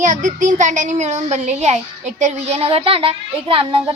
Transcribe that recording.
ही अगदी तीन तांड्यांनी मिळून बनलेली आहे. एक तर विजयनगर तांडा, एक रामनगर.